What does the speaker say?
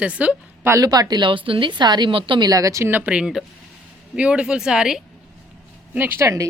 పళ్ళు పాటు ఇలా వస్తుంది. శారీ మొత్తం ఇలాగ చిన్న print. Beautiful sari. Next అండి.